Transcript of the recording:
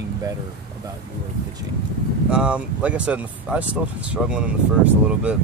Better about your pitching? Like I said, I still been struggling in the first a little bit.